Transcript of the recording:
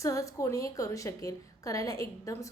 सहज कोणीही करू शकेल, करायला एकदम.